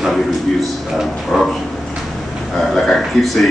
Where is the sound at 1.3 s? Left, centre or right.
Centre.